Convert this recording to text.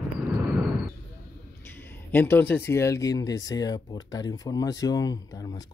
Entonces, si alguien desea aportar información, dar más